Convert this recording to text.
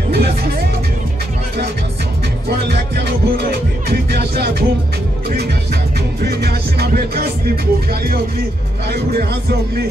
One like Yellow Bono, big Yasha boom, big Yasha boom, big Yasha, my bed can't sleep, oh, carry on me, carry put your hands on me.